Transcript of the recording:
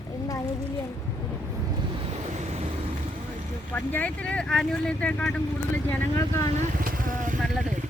എന്ത് ആനുകൂല്യമാണ് ലഭിക്കുന്നത്? പഞ്ചായത്തിൽ ആനുകൂല്യത്തെക്കാട്ടും കൂടുതൽ ജനങ്ങൾക്കാണ് നല്ലത്.